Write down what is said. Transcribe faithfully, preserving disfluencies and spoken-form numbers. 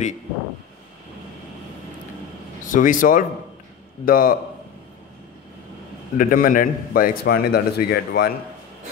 So we solved the determinant by expanding, that is, we get one.